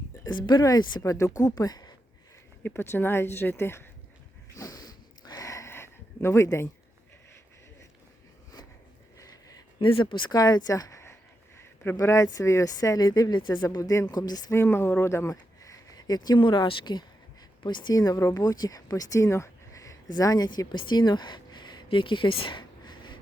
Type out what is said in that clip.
Збирають себе докупи і починають жити новий день. Не запускаються, прибирають свої оселі, дивляться за будинком, за своїми городами, як ті мурашки, постійно в роботі, постійно зайняті, постійно в якихось.